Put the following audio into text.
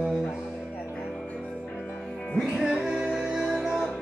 We cannot.